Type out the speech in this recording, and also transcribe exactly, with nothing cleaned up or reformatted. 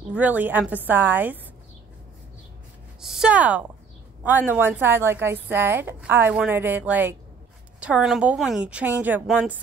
Really emphasize. So, on the one side, like I said, I wanted it like turnable when you change it one